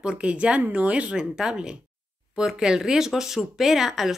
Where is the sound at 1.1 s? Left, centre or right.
Centre.